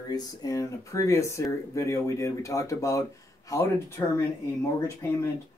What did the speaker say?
In a previous video we did, we talked about how to determine a mortgage payment.